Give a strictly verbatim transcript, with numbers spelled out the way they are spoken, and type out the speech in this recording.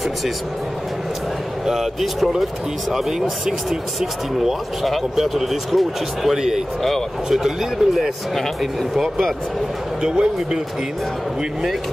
Difference is uh, this product is having sixty, sixteen watts Uh-huh. compared to the Disco, which is twenty-eight. Oh. So it's a little bit less Uh-huh. in, in, in power, but the way we built in, we make